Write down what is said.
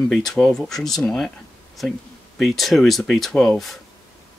B12 option, something like that. I think B2 is the B12.